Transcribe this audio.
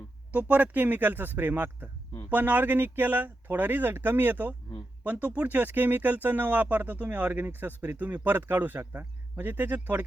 तो परत केमिकलचा स्प्रे मागतं. पण ऑर्गॅनिक केला थोडा रिझल्ट कमी येतो, पण तो पुढच्या वेळेस केमिकलचा न वापरता तुम्ही ऑर्गॅनिकचा स्प्रे तुम्ही परत काढू शकता. म्हणजे त्याच्यात थोडक्यात.